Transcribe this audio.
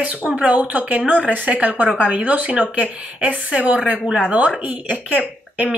Es un producto que no reseca el cuero cabelludo, sino que es seborregulador y es que en mi